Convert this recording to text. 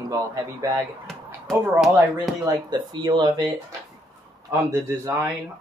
Ball heavy bag. Overall, I really like the feel of it, the design.